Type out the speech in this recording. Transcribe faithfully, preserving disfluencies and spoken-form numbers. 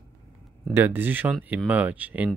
The decision emerged in.